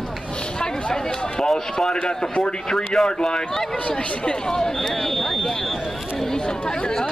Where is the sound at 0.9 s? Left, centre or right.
Left.